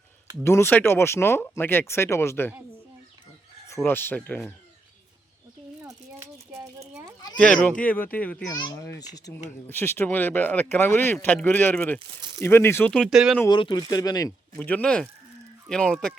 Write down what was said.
দুনো সাইড অবশ ন, নাকি এক সাইড অবশ দে? ফুরা সাইড, হ্যাঁ। তিয়াইবো। তিয়াইবো, তিয়াইবো, তিয়াইবো, সিস্টেম গরি দিবো। সিস্টেম গরি, এবার আর এক্কানা গরি টাইট গরি দিয়া ফারিবা দে। ইবা নিচেও তুলিত ফারিবা না, উঅরেও তুলিত ফারিবা না, বুইজ্জন না? ইয়ান অনত্তে।